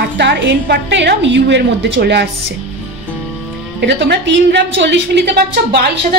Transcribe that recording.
আর তার এন্ড পার্টটা এরকম ইউ এর মধ্যে চলে আসছে। এটা তোমরা 3 গ্রাম 40 মিলিতে পাচ্ছ 22,000।